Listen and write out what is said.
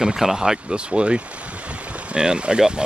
Gonna kind of hike this way, and I got my